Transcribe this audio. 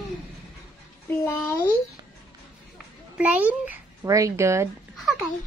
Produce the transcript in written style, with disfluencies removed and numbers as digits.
Play. Plane. Very good. Okay.